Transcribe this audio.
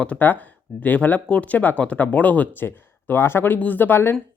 কতটা ডেভেলপ করছে বা কতটা বড় হচ্ছে। তো আশা করি বুঝতে পারলেন।